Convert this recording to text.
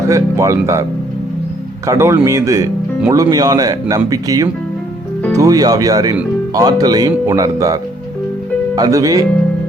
வாழ்ந்தார். கடவுள் மீது முழுமையான நம்பிக்கையும் தூய ஆவியாரின் ஆற்றலையும் உணர்ந்தார். அதுவே.